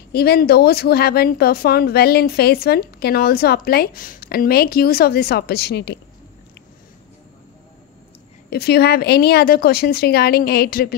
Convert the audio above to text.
Even those who haven't performed well in phase 1 can also apply and make use of this opportunity. If you have any other questions regarding AEEE